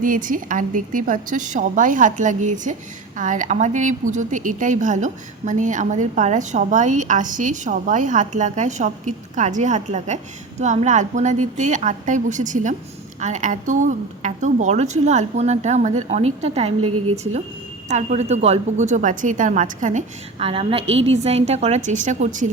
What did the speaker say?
দিয়েছি। আর দেখতেই পাচ্ছ সবাই হাত লাগিয়েছে। আর আমাদের এই পুজোতে এটাই ভালো, মানে আমাদের পাড়ার সবাই আসে, সবাই হাত লাগায়, সব কাজে হাত লাগায়। তো আমরা আলপনা দিতে 8টায় বসেছিলাম, আর এত এত বড় ছিল আলপনাটা, আমাদের অনেকটা টাইম লেগে গেছিলো। তারপরে তো গল্প গুজব আছেই তার মাঝখানে। আর আমরা এই ডিজাইনটা করার চেষ্টা করছিলাম।